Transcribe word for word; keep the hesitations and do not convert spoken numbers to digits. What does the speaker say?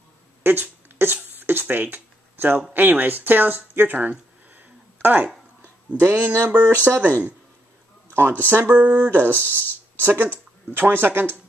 It's, it's, it's fake. So, anyways, Tails, your turn. Alright, day number seven. On December the second, twenty-second,